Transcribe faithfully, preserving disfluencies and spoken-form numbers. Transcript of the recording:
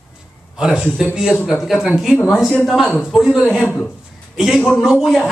Ahora, si usted pide su platica tranquilo, no se sienta mal, estoy poniendo el ejemplo. Ella dijo, no voy a